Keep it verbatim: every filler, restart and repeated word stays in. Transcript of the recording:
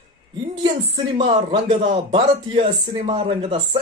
Indian cinema ರಂಗದ, ಭಾರತೀಯ cinema ರಂಗದ.